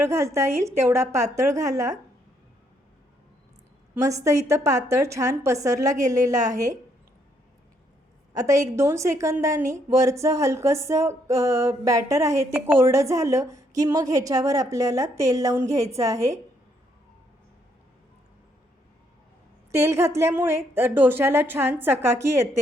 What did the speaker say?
घालता येईल तेवढा पातळ घाला. मस्त इथं पातळ छान पसरला गेलेला आहे. आता 1-2 सेकंदांनी वरचं हलकंसं बॅटर आहे ते कोरडं झालं की मग ह्याच्यावर आपल्याला तेल लावून घ्यायचं आहे. तेल घातल्यामुळे डोशाला छान चकाकी येते.